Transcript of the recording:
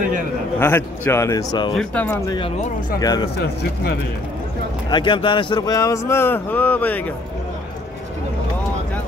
Ha, joningiz sog' bo'lsin. Yirtaman degani bor, o'sha qirg'izchasi jirtma degan. Akam tanishtirib qo'yamizmi? Ho, boy aka.